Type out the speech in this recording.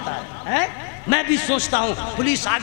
है। मैं भी सोचता हूँ पुलिस।